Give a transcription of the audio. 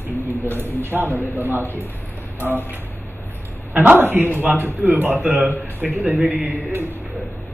In China labor market. Another thing we want to do, but we didn't really.